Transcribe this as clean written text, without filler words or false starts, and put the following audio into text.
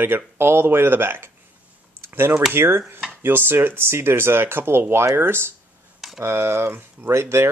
To get all the way to the back. Then over here, you'll see there's a couple of wires right there.